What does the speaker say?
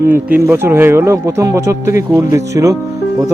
3 বছর হয়ে গেল। প্রথম বছর থেকে কুল দিচ্ছিল। প্রথম।